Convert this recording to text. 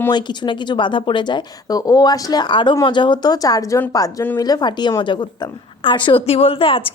কিছু না কিছু বাধা পড়ে যায়। তো ও আসলে আরও মজা হতো, চারজন পাঁচজন মিলে ফাটিয়ে মজা করতাম। আর সত্যি বলতে আজকে।